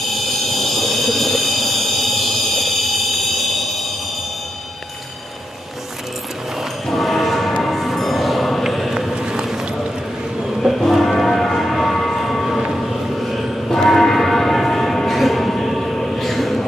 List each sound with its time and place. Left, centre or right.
0.0 s a sound: centre
6.9 s music: centre
8.6 s a sound: centre
9.1 s run: right
10.4 s music: centre
11.1 s civil defense siren: centre
12.0 s train: centre
12.7 s vehicle: centre
13.7 s bell: centre
14.1 s a sound: centre